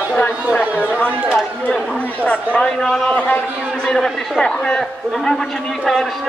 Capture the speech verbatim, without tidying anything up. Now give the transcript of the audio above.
We gaan hier kijken, hier een goede start, bijna een half hier in de midden, maar het is toch uh, een boemertje die ik daar de